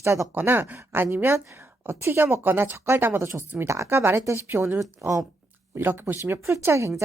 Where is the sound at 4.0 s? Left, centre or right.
Right.